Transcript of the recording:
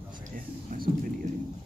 Ya, masuk video.